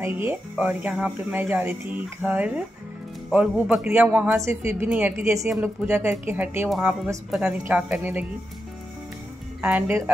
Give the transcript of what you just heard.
ये। और यहाँ पे मैं जा रही थी घर, और वो बकरियाँ वहाँ से फिर भी नहीं हटी। जैसे हम लोग पूजा करके हटे वहाँ पे बस पता नहीं क्या करने लगी। एंड।